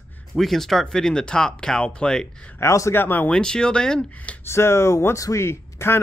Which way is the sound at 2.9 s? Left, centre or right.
Left.